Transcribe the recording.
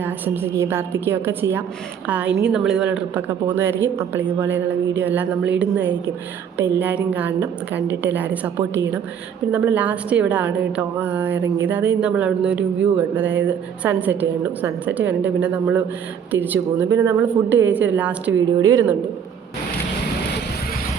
ആശംസിക്കുകയും പ്രാർത്ഥിക്കുകയും ഒക്കെ ചെയ്യാം. ഇനിയും നമ്മളിതുപോലെ ട്രിപ്പൊക്കെ പോകുന്നതായിരിക്കും. അപ്പോൾ ഇതുപോലെയുള്ള വീഡിയോ എല്ലാം നമ്മൾ ഇടുന്നതായിരിക്കും. അപ്പോൾ എല്ലാവരും കാണണം, കണ്ടിട്ട് എല്ലാവരും സപ്പോർട്ട് ചെയ്യണം. പിന്നെ നമ്മൾ ലാസ്റ്റ് ഇവിടെ ആണ് കേട്ടോ ഇറങ്ങിയത്. അത് കഴിഞ്ഞ് നമ്മൾ അവിടുന്ന് ഒരു വ്യൂ കണ്ടു, അതായത് സൺസെറ്റ് കണ്ടു. സൺസെറ്റ് കണ്ടിട്ട് പിന്നെ നമ്മൾ തിരിച്ചു പോന്നു. പിന്നെ നമ്മൾ ഫുഡ് കഴിച്ചൊരു ലാസ്റ്റ് വീഡിയോ കൂടി വരുന്നുണ്ട്.